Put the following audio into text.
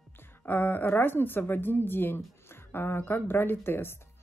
Разница в один день, как брали тест.